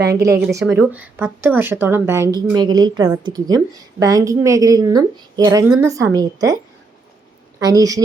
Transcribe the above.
ബാങ്കിൽ ഏകദേശം ഒരു 10 വർഷത്തോളം ബാങ്കിങ് മേഖലയിൽ പ്രവർത്തിക്കുകയും ബാങ്കിങ് മേഖലയിൽ നിന്നും ഇറങ്ങുന്ന സമയത്ത് അനീഷിന്.